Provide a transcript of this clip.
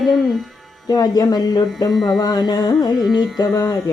രാജ്യമല്ലൊട്ടും ഭവാനാലിനിത്തവ.